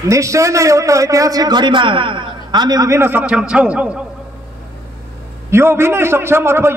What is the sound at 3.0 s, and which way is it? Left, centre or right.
Speech, centre.